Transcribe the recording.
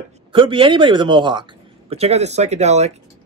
Could be anybody with a mohawk. But check out this psychedelic.